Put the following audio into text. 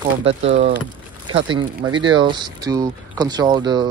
For better cutting my videos, to control the